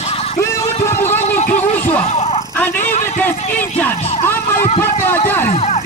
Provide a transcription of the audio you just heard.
Hii uti wa mgongo ukiguswa And if it is injured, ama ipate ajali.